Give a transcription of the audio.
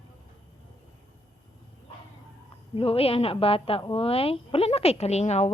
Luoy anak bata oy. Wala na kay kalingaw.